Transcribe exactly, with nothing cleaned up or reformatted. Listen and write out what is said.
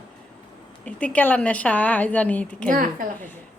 এতে কেলার নেশা, আই জানি ইতি খাইব। না, খেলা খাইছে।